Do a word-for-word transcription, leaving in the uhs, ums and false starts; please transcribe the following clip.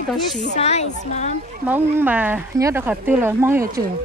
Đó xí. Mong mà nhớ được họ tư là mong hiểu chữ.